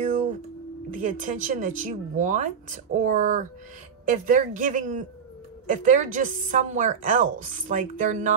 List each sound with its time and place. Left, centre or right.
0.9 s a woman's voice: right